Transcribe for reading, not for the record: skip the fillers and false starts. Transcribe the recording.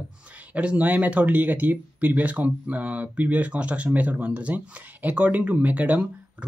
एउटा चाहिँ नयाँ मेथड लिएका थिए previous construction method भन्दा चाहिँ। According to macadam.